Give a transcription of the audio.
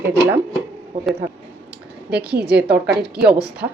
দিলাম, হতে থাক। দেখি যে তরকারির কি অবস্থা।